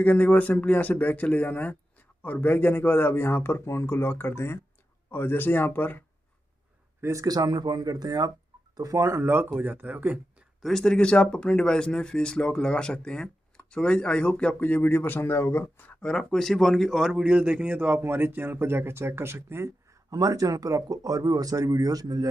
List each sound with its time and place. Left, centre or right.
0.0 s speech: left
7.1 s speech: right
8.7 s speech: right
10.6 s speech: centre
14.6 s speech: left
16.0 s speech: centre; by 18.0 s right
18.0 s speech: right
20.1 s speech: right